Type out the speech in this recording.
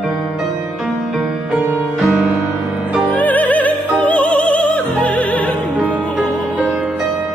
내 모든 것.